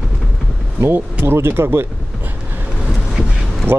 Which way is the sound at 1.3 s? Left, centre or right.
Right.